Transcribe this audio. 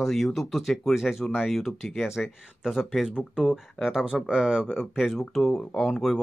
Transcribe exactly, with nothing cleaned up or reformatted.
ইউটিউবটো চেক কৰি চাইছোঁ, নাই, ইউটিউব ঠিকে আছে। তাৰপিছত ফেচবুকটো তাৰপাছত ফেচবুকটো অন কৰিব।